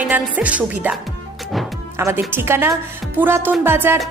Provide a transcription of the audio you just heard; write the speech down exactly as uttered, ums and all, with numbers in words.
ফাইন্যান্সের সুবিধা। আমাদের ঠিকানা পুরাতন বাজার।